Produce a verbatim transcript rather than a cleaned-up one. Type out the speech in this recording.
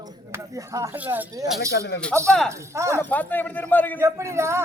அப்பா, உன்னை பார்த்தா எப்படி தெரியுமா இருக்குது? எப்படிடா?